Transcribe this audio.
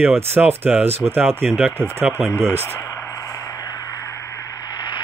itself does without the inductive coupling boost.